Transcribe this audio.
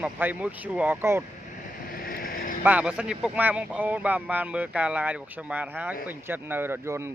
21 QR code។ បាទបើសិនជាពុកម៉ែបងប្អូនបាទបានមើលការ live របស់ខ្ញុំបាទហើយពេញចិត្តនៅរថយន្ត។